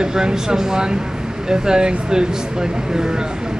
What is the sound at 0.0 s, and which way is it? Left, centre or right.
Speech, centre.